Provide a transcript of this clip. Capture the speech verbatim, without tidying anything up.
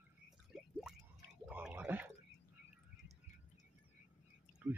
Bawa eh.